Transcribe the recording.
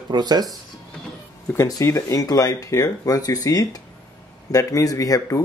Process. You can see the ink light here. Once you see it, that means we have to